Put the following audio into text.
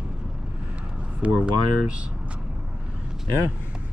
Four wires. Yeah.